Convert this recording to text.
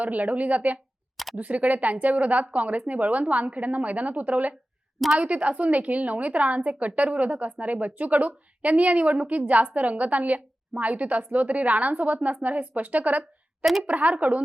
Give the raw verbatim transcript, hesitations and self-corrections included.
लढवली जाते. दुसरीकडे त्यांच्या विरोधात काँग्रेसने बळवंत वानखेडेंना मैदानात उतरवले. महायुतीत असून देखील नवनीत राणांचे कट्टर विरोधक असणारे बच्चू कडू यांनी या निवडणुकीत जास्त रंगत आणली आहे. महायुतीत असलो तरी राणांसोबत नसणार हे स्पष्ट करत त्यांनी प्रहारकडून.